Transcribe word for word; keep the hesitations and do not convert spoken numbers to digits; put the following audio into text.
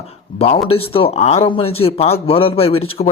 బౌండరీస్తో ఆరంభం నుంచి పాక్ బౌలర్లపై విరుచుకుప.